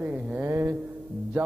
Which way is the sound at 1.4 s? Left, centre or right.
Right.